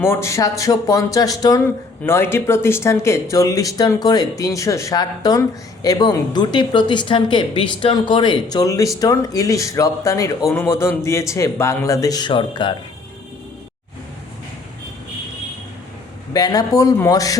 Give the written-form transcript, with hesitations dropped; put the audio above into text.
মোট 750 টন, 9টি প্রতিষ্ঠানকে 40 টন করে 360 টন এবং দুটি প্রতিষ্ঠানকে 20 টন করে 40 টন ইলিশ রপ্তানির অনুমোদন দিয়েছে বাংলাদেশ সরকার। বেনাপোল মৎস্য।